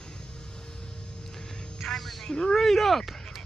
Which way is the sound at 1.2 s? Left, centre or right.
Centre.